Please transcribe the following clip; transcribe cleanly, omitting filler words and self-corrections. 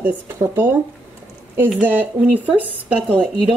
This purple is that when you first speckle it, you don't